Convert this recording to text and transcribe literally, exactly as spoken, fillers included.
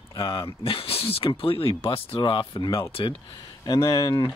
Um, this is completely busted off and melted. And then